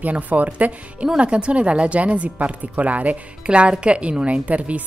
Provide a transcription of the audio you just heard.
Pianoforte in una canzone dalla genesi particolare. Clark, in una intervista